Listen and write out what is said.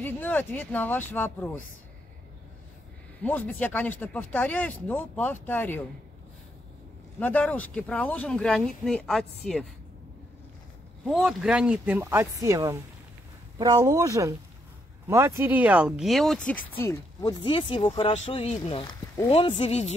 Очередной ответ на ваш вопрос. Может быть, я, конечно, повторяюсь, но повторю. На дорожке проложен гранитный отсев. Под гранитным отсевом проложен материал геотекстиль. Вот здесь его хорошо видно. Он заведен.